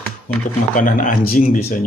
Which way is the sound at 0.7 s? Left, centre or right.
Left.